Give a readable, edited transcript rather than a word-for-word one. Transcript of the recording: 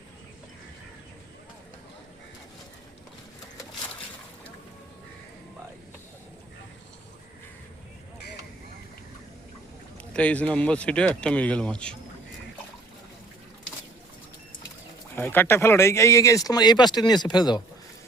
23 নম্বর সিটে একটা মৃগেল মাছ। হ্যাঁ, কাঠটা ফেলো না, এই এই এই তোমার এই পাশটা নিয়ে এসে ফেলে দাও।